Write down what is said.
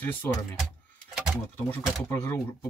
рессорами. Вот, потому что как по